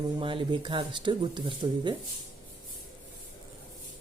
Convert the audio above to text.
ಮಾಲಿ ಬೇಕಾದಷ್ಟು ಗೊತ್ತು ಬರ್ತದೆ ಇದು.